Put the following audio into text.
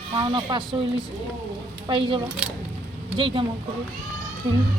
পাওনা 500 ইলিশ পাই যাবা, যেই তেমন করে তুমি।